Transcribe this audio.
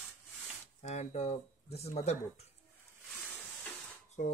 and this is motherboard. So